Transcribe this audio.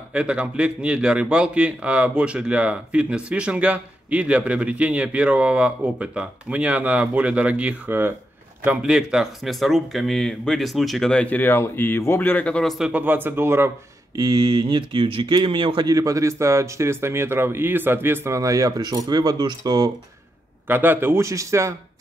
Это комплект не для рыбалки, а больше для фитнес-фишинга и для приобретения первого опыта. У меня на более дорогих комплектах с мясорубками были случаи, когда я терял и воблеры, которые стоят по $20, и нитки UGK у меня уходили по 300-400 метров. И, соответственно, я пришел к выводу, что когда ты учишься,